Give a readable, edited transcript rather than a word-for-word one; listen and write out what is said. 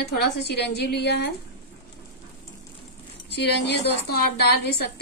थोड़ा सा चिरंजी लिया है। चिरंजी दोस्तों आप डाल भी सकते।